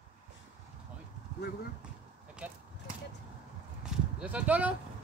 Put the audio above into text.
Combien? 4. Vous êtes là?